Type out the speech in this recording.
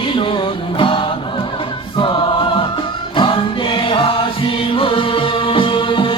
한없어 광대하심을.